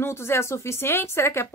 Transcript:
Minutos é suficiente? Será que é